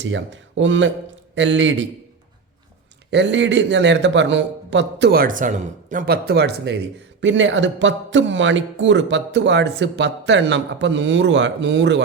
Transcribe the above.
ചെയ്യാം. ഒന്ന് LED. LED ഞാൻ നേരത്തെ പറഞ്ഞു 10 വാട്ട്സാണെന്ന്. ഞാൻ 10 വാട്ട്സ് എന്ന് എഴുതി. പിന്നെ അത് 10 മണിക്കൂർ, 10 വാട്ട്സ് 10 എണ്ണം, അപ്പം 100.